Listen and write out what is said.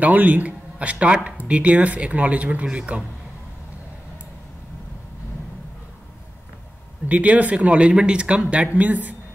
Downlink, a start DTMF acknowledgement will become. DTMF acknowledgement is come, that means